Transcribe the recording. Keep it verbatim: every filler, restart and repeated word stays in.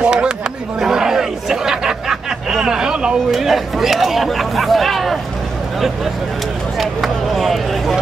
Waiting for me, buddy. Hello.